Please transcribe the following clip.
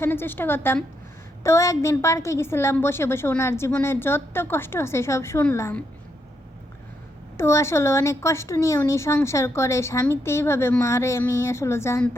চেষ্টা করতাম। তো একদিন পার্কে গেছিলাম, বসে বসে ওনার জীবনের যত কষ্ট আছে সব শুনলাম। তো আসলে অনেক কষ্ট নিয়ে উনি সংসার করে, স্বামীতে এইভাবে মারে আমি আসলে জানতাম।